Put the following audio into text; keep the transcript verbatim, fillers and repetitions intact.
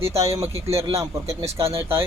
Hindi tayo magki-clear lang porket may scanner tayo.